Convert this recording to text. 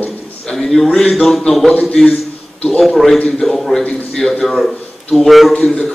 It is. I mean, you really don't know what it is to operate in the operating theater, to work in the